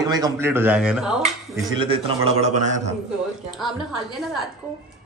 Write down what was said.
में कंप्लीट हो जाएंगे ना, इसीलिए तो इतना बड़ा बड़ा बनाया था। आपने खा लिया ना रात को?